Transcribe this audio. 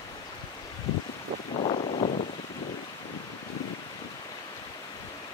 (no speech)